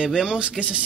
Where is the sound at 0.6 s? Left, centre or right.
Right.